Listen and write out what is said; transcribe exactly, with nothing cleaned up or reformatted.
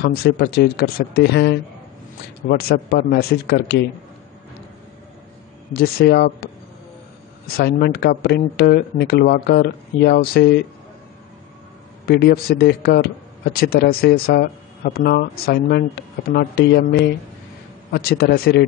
हमसे परचेज कर सकते हैं व्हाट्सएप पर मैसेज करके, जिससे आप असाइनमेंट का प्रिंट निकलवाकर या उसे P D F से देखकर अच्छी तरह से ऐसा अपना असाइनमेंट, अपना T M A अच्छी तरह से रेडी।